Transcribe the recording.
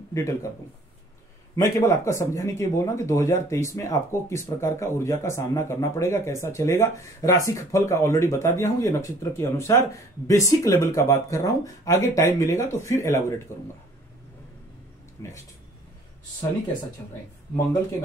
Detail कर दूंगा। मैं केवल आपका समझाने के लिए बोल रहा हूं कि 2023 में आपको किस प्रकार का ऊर्जा का सामना करना पड़ेगा, कैसा चलेगा। राशि फल का ऑलरेडी बता दिया हूं, ये नक्षत्र के अनुसार बेसिक लेवल का बात कर रहा हूं, आगे टाइम मिलेगा तो फिर एलाबोरेट करूंगा। नेक्स्ट, शनि कैसा चल रहा है? मंगल के।